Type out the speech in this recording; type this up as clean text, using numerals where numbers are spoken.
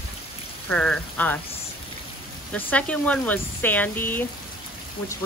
for us. The second one was Sandy, which